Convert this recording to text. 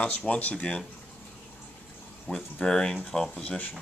Once again with varying composition.